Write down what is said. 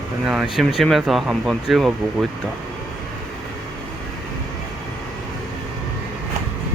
그냥 심심해서 한번 찍어보고 있다.